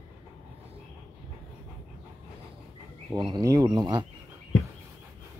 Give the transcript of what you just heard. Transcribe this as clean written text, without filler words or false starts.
உனக்கு நீ விடணுமா?